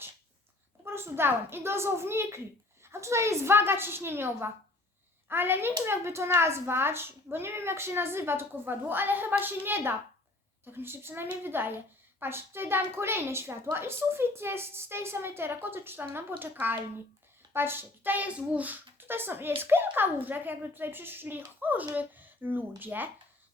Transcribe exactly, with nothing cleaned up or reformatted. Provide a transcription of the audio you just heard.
Po prostu dałem. I dozowniki. A tutaj jest waga ciśnieniowa. Ale nie wiem, jakby to nazwać, bo nie wiem, jak się nazywa to kowadło, ale chyba się nie da. Tak mi się przynajmniej wydaje. Patrz, tutaj dałem kolejne światła i sufit jest z tej samej terakoty, czy tam na poczekalni. Patrzcie, tutaj jest łóż. Tutaj są, jest kilka łóżek, jakby tutaj przyszli chorzy ludzie.